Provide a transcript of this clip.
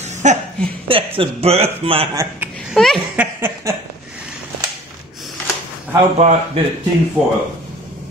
That's a birthmark. How about a bit of tin foil?